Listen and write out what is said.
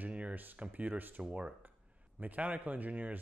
Engineers' computers to work. Mechanical engineers.